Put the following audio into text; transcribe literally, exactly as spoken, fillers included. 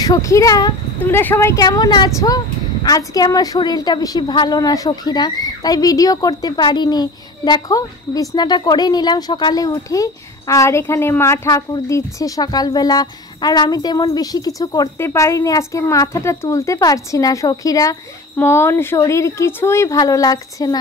সখীরা, তোমরা সবাই কেমন আছো? আজকে আমার শরীরটা বেশি ভালো না সখীরা, তাই ভিডিও করতে পারিনি। দেখো বিছনাটা করে নিলাম সকালে উঠেই, আর এখানে মা ঠাকুর দিচ্ছে সকালবেলা। আর আমি তেমন বেশি কিছু করতে পারিনি আজকে, মাথাটা তুলতে পারছি না সখীরা, মন শরীর কিছুই ভালো লাগছে না।